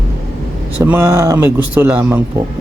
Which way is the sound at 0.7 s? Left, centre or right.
Centre.